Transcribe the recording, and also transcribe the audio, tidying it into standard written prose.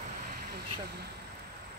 Волшебно.